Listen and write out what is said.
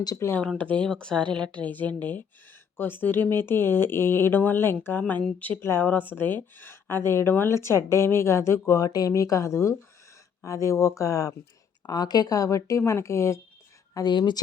మంచి ఫ్లేవర్ ఉంటుంది. ఒకసారి ఇలా ట్రై చేయండి. కస్తూరి మేతి వేయడం వల్ల ఇంకా మంచి ఫ్లేవర్ వస్తుంది. అది వేయడం వల్ల చెడ్డ ఏమీ కాదు, ఘాటు ఏమీ కాదు. అది ఒక ఆకే కాబట్టి మనకి అది ఏమి.